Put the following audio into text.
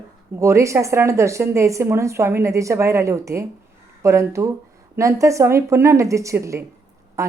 गोरेशास्त्रांना दर्शन द्यायचे म्हणून स्वामी नदीच्या बाहेर आले होते, परंतु नंतर स्वामी पुन्हा नदीत शिरले.